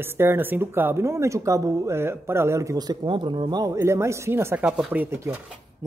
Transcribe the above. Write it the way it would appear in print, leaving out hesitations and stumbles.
Externa assim do cabo. E normalmente o cabo paralelo que você compra, normal, ele é mais fino, essa capa preta aqui, ó.